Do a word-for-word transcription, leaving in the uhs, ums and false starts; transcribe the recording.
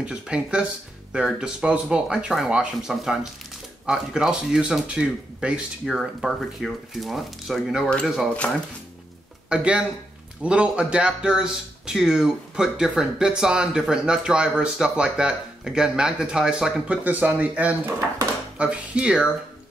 Just paint this. They're disposable. I try and wash them sometimes. Uh, you can also use them to baste your barbecue if you want, so you know where it is all the time. Again, little adapters to put different bits on, different nut drivers, stuff like that. Again, magnetized, so I can put this on the end of here.